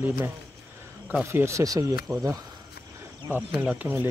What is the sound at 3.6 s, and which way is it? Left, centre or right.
Speech, right.